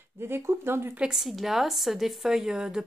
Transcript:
Des découpes dans du plexiglas, des feuilles de